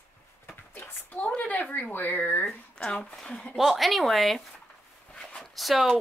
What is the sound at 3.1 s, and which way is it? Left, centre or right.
Speech, centre.